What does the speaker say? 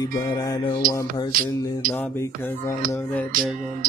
But I know one person is not, because I know that they're gonna